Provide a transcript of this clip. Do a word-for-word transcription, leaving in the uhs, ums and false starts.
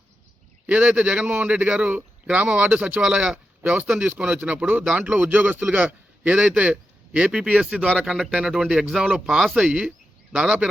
ఏదైతే జగన్మోహన్ రెడ్డి గారు గ్రామ వార్డు సచివాలయ వ్యవస్థను తీసుకొని వచ్చినప్పుడు దాంట్లో ఉద్యోగస్తులుగా ఏదైతే ఏపీపీఎస్సి ద్వారా కండక్ట్ అయినటువంటి ఎగ్జామ్లో పాస్ అయ్యి దాదాపు.